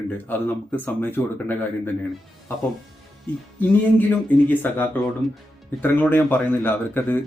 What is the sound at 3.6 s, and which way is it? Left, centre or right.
Speech, centre.